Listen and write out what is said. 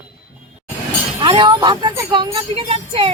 আরে ও ভাবতেছে গঙ্গার দিকে যাচ্ছে।